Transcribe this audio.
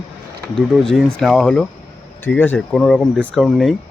দুটো জিন্স নেওয়া হলো, ঠিক আছে, কোনো রকম ডিসকাউন্ট নেই।